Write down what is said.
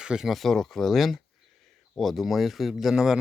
Щось на 40 хвилин. О, думаю, щось буде, напевно.